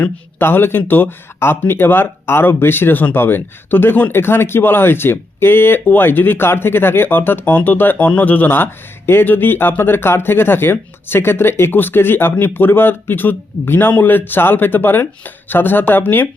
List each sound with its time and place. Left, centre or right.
0.0 s speech: left